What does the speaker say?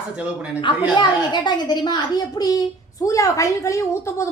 செலவு பண்ண எனக்கு அப்படியே அவங்க கேட்டாங்க தெரியுமா, அது எப்படி சூர்யாவை கழுவி கழுவி ஊத்தும் போது.